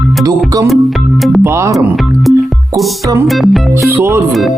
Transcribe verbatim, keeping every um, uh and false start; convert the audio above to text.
துக்கம், பாரம், குற்றம், சோர்வு.